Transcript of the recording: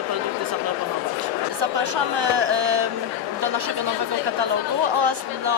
Produkty zaproponować. Zapraszamy do naszego nowego katalogu oraz do